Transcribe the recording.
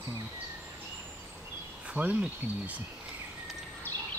Voll mitgenießen.